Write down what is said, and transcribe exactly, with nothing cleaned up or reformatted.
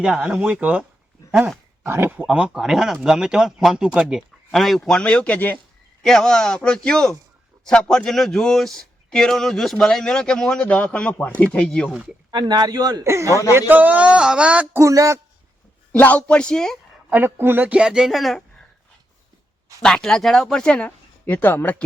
જા. અને હું એક હે ને ઘરે ફો- આમાં ઘરે હે ને ગમે તે હોય ને ફોન તું કરી દે અને એ ફોનમાં એવું કહેજે કે હવે આપણો કયું સફરજનનું જ્યુસ, કેરોનું જ્યુસ બનાવી મેલો કે હું હે ને દવાખાનામાં ભરતી થઈ ગયો હું કે. આ નારિયેળ. એ તો હવે કુને લાવવું પડશે અને કુને ઘેર જઈને ને બાટલા ચડાવવા પડશે ને, એ તો હમણાં.